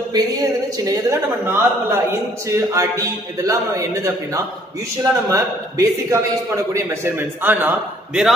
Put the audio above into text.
பெரியதுன்னு சின்ன இதெல்லாம் நம்ம நார்மலா இன்ச்சு, அடி இதெல்லாம் நம்ம என்னது அப்படின்னா யூஸ்வலா நம்ம பேசிக்காவே யூஸ் பண்ணக்கூடிய மெஷர்மெண்ட்ஸ். ஆனா there.